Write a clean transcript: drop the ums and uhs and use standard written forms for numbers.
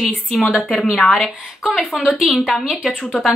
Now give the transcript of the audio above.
Da terminare. Come fondotinta mi è piaciuto.